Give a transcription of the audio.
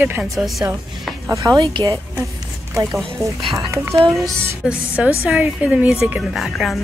Good pencils, so I'll probably get like a whole pack of those. So sorry for the music in the background.